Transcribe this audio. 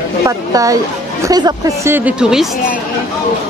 Pad thaï, très apprécié des touristes.